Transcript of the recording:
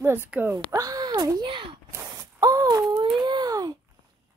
Let's go. Ah, yeah. Oh, yeah.